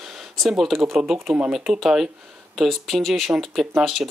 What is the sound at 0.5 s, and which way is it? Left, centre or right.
Speech, centre.